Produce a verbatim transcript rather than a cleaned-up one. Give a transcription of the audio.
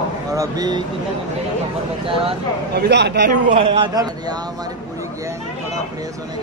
और अभी कितने घंटे का सफर बचा है यार? अभी तो आधा ही हुआ है, आधा। यहाँ हमारी पूरी गैंग थोड़ा फ्रेश होने।